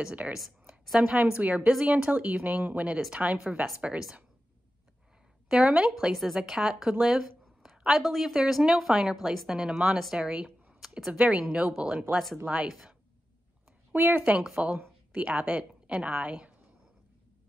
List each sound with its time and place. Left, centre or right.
0.0 s speech: right
0.3 s speech: centre
1.7 s speech: centre
5.5 s speech: centre
6.1 s a woman's voice: centre
9.6 s speech: centre
13.9 s speech: right
14.3 s a woman's voice: centre